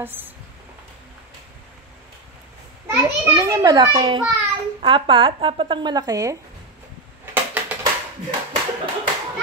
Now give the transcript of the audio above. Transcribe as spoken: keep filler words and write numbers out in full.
Daddy, Ilan yung malaki? Apat? Apat ang malaki?